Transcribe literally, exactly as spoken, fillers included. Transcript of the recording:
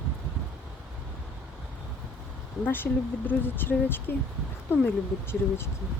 Наші любі друзі черв'ячки. Хто не любить черв'ячків?